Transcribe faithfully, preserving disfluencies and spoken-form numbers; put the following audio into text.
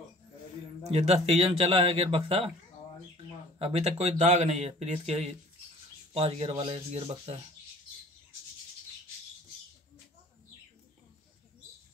ये दस सीजन चला है गियर बक्सा, अभी तक कोई दाग नहीं है प्रीत के पांच गियर वाले गियर बक्सा।